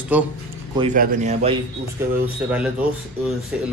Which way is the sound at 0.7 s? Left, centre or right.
Right.